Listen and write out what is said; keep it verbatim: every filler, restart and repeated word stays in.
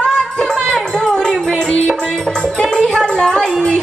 हाथ में डोर मेरी, मैं तेरी हलाई।